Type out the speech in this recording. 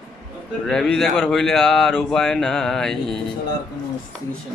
র্যাবিজ একবার হইলে আর উপায় নাই। কোনো চিকিৎসা।